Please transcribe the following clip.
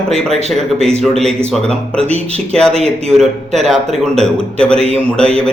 പ്രിയ പ്രേക്ഷകർക്ക് പേജ് റോഡിലേക്ക് സ്വാഗതം. പ്രതീക്ഷിക്കാതെ എത്തിയ ഒരൊറ്റ രാത്രി കൊണ്ട് ഉറ്റവരെയും ഉടയവരെയും.